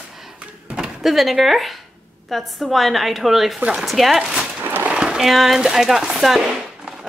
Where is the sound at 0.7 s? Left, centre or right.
Centre.